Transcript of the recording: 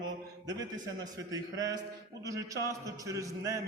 Дивитися на Святий Хрест, бо дуже часто через неміч.